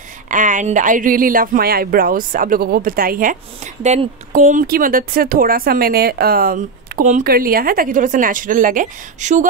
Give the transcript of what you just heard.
And I really love my eyebrows, आप लोगों को पता ही है। Then कोम की मदद से थोड़ा सा मैंने कोम कर लिया है ताकि थोड़ा सा नेचुरल लगे। शुगर।